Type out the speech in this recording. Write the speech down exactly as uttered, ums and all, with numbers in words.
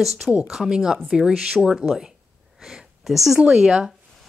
This tool coming up very shortly. This is Leah.